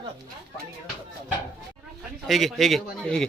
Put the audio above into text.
हे घे, हे घे, हे घे.